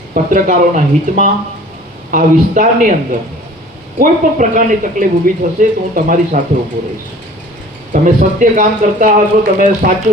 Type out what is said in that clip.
પત્રકારોના હિતમાં આ વિસ્તારની અંદર કોઈ પણ પ્રકારની તકલીફ ઊભી થશે તો હું તમારી સાથે ઊભો રહીશ. તમે સત્ય કામ કરતા હશો, તમે સાચું.